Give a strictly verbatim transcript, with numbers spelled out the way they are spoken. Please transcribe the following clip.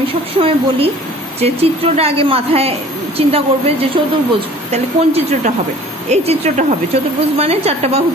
সবসময় বলি যে চিত্রটা আগে মাথায় চিন্তা করবে যে চতুর্ভুজ, তাহলে কোন চিত্রটা হবে? এই চিত্রটা হবে। চতুর্ভুজ মানে চারটা বাহু।